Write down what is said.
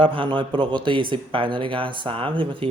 รับฮานอยปกติ 18:30 น.